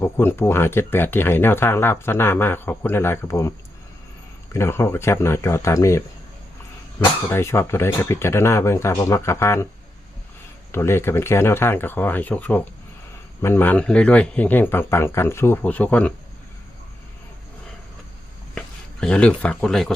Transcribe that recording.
ขอบคุณปู่578ที่ให้แนวทางลาวพัฒนามาขอบคุณหลายๆครับผม พี่น้องเฮาก็แคปหน้าจอตามนี้ มักตัวใดชอบตัวใดก็พิจารณาเบิ่งตามบ่มักกะพาน ตัวเลขก็เป็นแค่แนวทางก็ขอให้โชคๆมันๆเรื่อยๆเฮงๆปังๆกันสู้ผู้สู้คน ก็อย่าลืมฝากกดไลค์กด